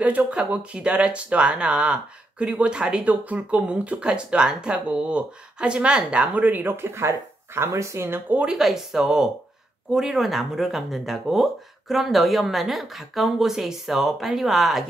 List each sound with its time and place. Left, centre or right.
0.0 s speech: right
3.1 s speech: right
6.3 s speech: right
6.7 s speech: right
8.5 s a woman's voice: centre